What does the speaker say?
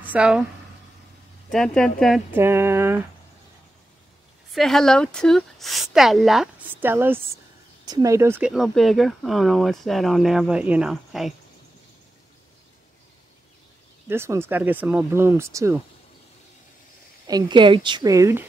So, dun dun dun dun. Say hello to Stella. Stella's tomatoes getting a little bigger. I don't know what's that on there, but you know, hey. This one's got to get some more blooms too. And Gertrude.